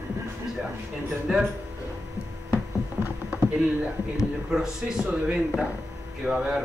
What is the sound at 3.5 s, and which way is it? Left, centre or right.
A man's voice, centre.